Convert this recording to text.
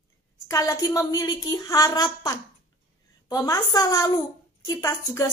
Sekali lagi memiliki harapan bahwa masa lalu kita juga